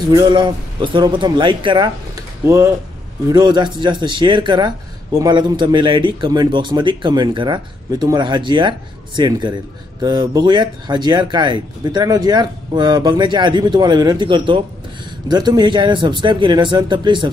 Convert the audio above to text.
व्हिडिओला सर्वप्रथम लाईक करा व व्हिडिओ जास्तीत जास्त शेअर करा व मला तुमचा mail ID comment बॉक्समध्ये कमेंट करा, मी तुम्हाला हा GR send करेल. तर बघूयात हा GR काय आहे. मित्रांनो, GR बघण्याच्या आधी मी तुम्हाला विनंती करतो, जर तुम्ही हे चॅनल सबस्क्राईब केले नसेल तर प्लीज.